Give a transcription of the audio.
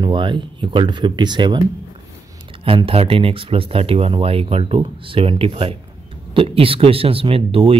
Y equal to 57 and 13x plus 31y equal to 75। तो इस question में दो